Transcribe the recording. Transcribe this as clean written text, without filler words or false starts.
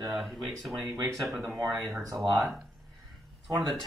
He wakes up when he wakes up in the morning, it hurts a lot. It's one of the